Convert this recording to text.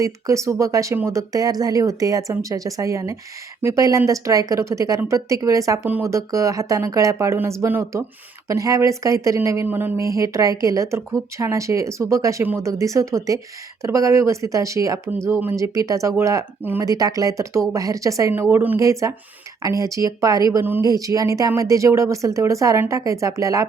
इतकं सुबक असे मोदक तयार झाले होते या चमच्याच्या साह्याने. मी पहिल्यांदाच ट्राय करत होते, कारण प्रत्येक वेळेस आपण मोदक हातानं कळ्या पाडूनच बनवतो, पण ह्या वेळेस काहीतरी नवीन म्हणून मी हे ट्राय केलं तर खूप छान असे सुबक असे मोदक दिसत होते. तर बघा व्यवस्थित अशी आपण जो म्हणजे पिठाचा गोळा मध्ये टाकलाय तर तो बाहेरच्या साईडनं ओढून घ्यायचा आणि ह्याची एक पारी बनवून घ्यायची आणि त्यामध्ये जेवढं बसेल तेवढं सारण टाकायचं आपल्याला.